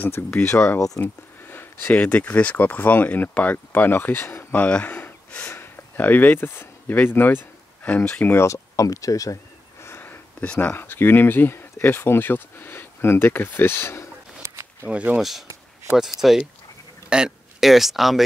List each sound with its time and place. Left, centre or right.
0.4 s speech: left
1.0 s a sound: left
2.0 s speech: left
4.6 s speech: centre
5.5 s speech: left
8.4 s speech: left
9.8 s a sound: left
10.4 s speech: left
10.7 s speech: left
14.5 s walk: right
14.9 s speech: right
15.1 s speech: centre
17.6 s speech: centre